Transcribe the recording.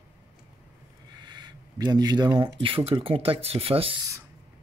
Bien évidemment, il faut que le contact se fasse.